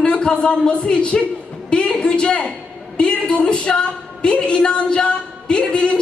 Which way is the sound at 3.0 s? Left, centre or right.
Left.